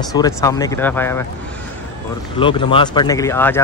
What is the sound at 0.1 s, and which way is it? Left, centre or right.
Speech, centre.